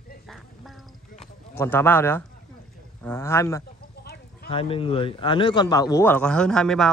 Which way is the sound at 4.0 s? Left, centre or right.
Left.